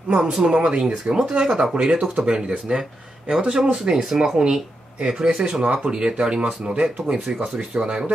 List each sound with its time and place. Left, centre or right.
0.1 s speech: centre